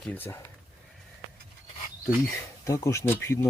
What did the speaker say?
Кільця, то їх також необхідно.